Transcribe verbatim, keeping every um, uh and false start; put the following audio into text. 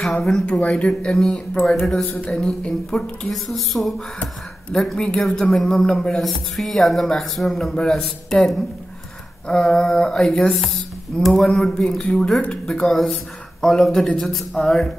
Haven't provided any provided us with any input cases, so let me give the minimum number as three and the maximum number as ten. Uh, I guess no one would be included because all of the digits are